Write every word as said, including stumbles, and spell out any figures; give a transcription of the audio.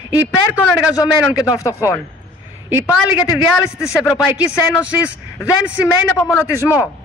Υπέρ των εργαζομένων και των φτωχών. Η πάλη για τη διάλυση της Ευρωπαϊκής Ένωσης δεν σημαίνει απομονωτισμό.